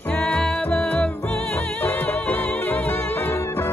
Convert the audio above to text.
Cabaret.